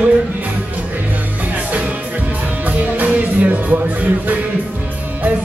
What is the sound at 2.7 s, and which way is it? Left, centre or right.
Music, right.